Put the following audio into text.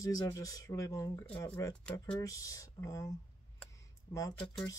These are just really long red peppers, mild peppers.